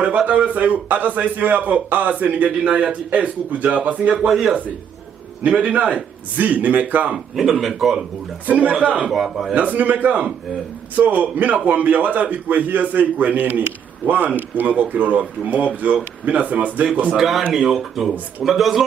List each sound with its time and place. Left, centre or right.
0.3 s a man's voice: right
4.3 s speech: centre
5.4 s a man's voice: right
7.3 s speech: centre
8.5 s a man's voice: right
9.1 s speech: centre
9.6 s a man's voice: right
17.5 s speech: centre